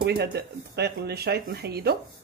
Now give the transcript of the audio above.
هاد الدقيق اللي شايط نحيدو.